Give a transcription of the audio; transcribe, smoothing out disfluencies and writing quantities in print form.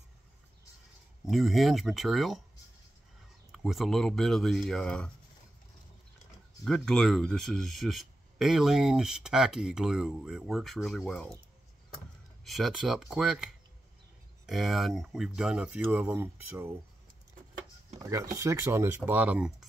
New hinge material with a little bit of the good glue. This is just Aleene's Tacky Glue. It works really well. Sets up quick, and we've done a few of them. So I got 6 on this bottom.